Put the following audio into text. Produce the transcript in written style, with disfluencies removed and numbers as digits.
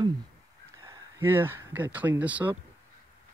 Yeah, I gotta clean this up.